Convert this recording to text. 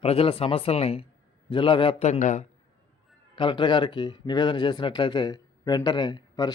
ప్రజల సమస్యల్ని జిల్లా వ్యాప్తంగా కలెక్టర్ గారికి నివేదన చేసినట్లయితే వెంటనే.